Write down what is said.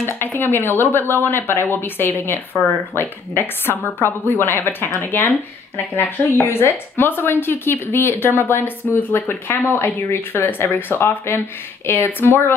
I think I'm getting a little bit low on it, but I will be saving it for like next summer probably when I have a tan again and I can actually use it. I'm also going to keep the Dermablend Smooth Liquid Camo. I do reach for this every so often. It's more of a